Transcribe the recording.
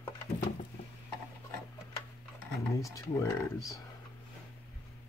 And these two wires.